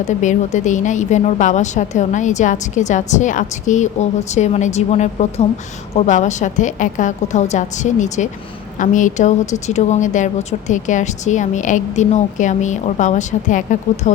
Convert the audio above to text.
বের হতে দেই না, ইভেন ওর বাবার সাথেও না। এই যে আজকে যাচ্ছে, আজকেই ও হচ্ছে মানে জীবনের প্রথম ওর বাবার সাথে একা কোথাও যাচ্ছে নিচে। আমি এটাও হচ্ছে চিটাগংয়ে 1.5 বছর থেকে আসছি, আমি একদিনও ওকে আমি ওর বাবার সাথে একা কোথাও।